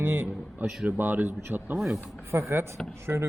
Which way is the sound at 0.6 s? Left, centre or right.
Right.